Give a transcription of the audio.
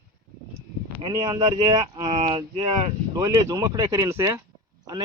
એની અંદર જે ડોલી ઝુમખડે કરીને છે. અને.